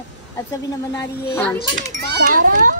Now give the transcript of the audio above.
अब सभी ने बना रही है। हाँ जी।